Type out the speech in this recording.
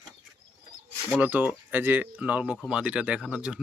মূলত এই যে নরমুখ মাদিটা দেখানোর জন্য।